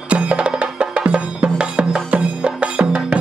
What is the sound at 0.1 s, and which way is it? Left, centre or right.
Music, right.